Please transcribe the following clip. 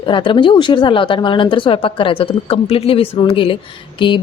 रात्र म्हणजे उशीर झाला होता आणि मला नंतर स्वयंपाक करायचा होता. मी कम्प्लिटली विसरून गेले की.